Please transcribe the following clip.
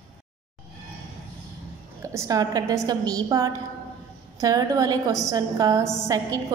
Start करते हैं इसका B part. Third वाले क्वेश्चन का सेकंड।